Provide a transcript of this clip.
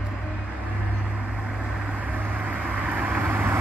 (no speech)